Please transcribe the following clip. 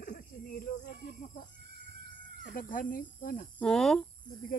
Sinilo ra gyud maka kadaghan ni kana. Oh. Nabiga.